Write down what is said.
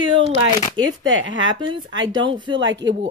Feel like if that happens, I don't feel like it will